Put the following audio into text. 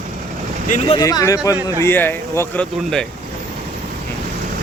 इकडे पण रिया आहे, वक्रतुंड आहे.